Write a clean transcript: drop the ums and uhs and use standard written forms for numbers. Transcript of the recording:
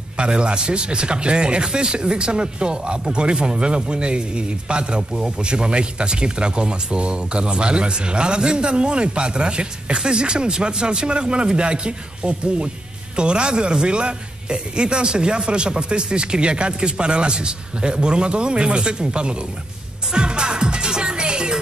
Παρελάσεις. Σε κάποιες πόλεις. Εχθές δείξαμε το αποκορύφωμα βέβαια που είναι η Πάτρα, που όπως είπαμε έχει τα σκύπτρα ακόμα στο καρναβάλι. Αλλά δεν ήταν μόνο η Πάτρα. Εχθές δείξαμε τις Πάτρες, αλλά σήμερα έχουμε ένα βιντεάκι όπου το Ράδιο Αρβύλα ήταν σε διάφορες από αυτές τις κυριακάτικες παρελάσεις. Μπορούμε να το δούμε, είμαστε έτοιμοι, πάμε να το δούμε.